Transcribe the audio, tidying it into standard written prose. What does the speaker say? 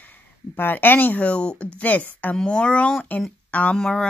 But anywho, this Amuro and Amuro.